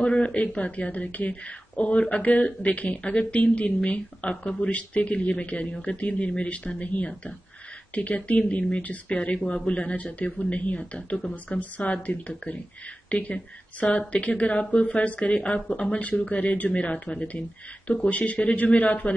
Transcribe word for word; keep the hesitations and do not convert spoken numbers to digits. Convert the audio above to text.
और एक बात याद रखें, और अगर देखें अगर तीन दिन में आपका वो रिश्ते के लिए मैं कह रही हूँ, अगर तीन दिन में रिश्ता नहीं आता, ठीक है, तीन दिन में जिस प्यारे को आप बुलाना चाहते हो वो नहीं आता, तो कम से कम सात दिन तक करें, ठीक है। सात, देखिए अगर आप फर्ज करें आप अमल शुरू करें जुमेरात वाले दिन, तो कोशिश करें जुमेरात वाले।